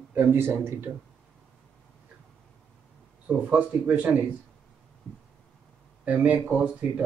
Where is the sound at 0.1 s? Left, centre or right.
Right.